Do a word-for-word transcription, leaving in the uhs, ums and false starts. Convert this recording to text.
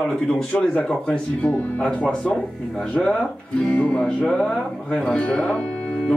Que donc sur les accords principaux à trois sons, mi majeur, do majeur, ré majeur.